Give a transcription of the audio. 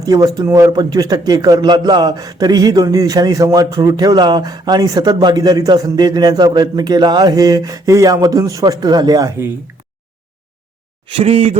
भारतीय वस्तूंवर 25% कर लादला तरीही दोन्ही देशांनी संवाद सुरू ठेवला आणि सतत भागीदारीचा संदेश देण्याचा प्रयत्न केला आहे, हे यामधून स्पष्ट झाले आहे. श्री.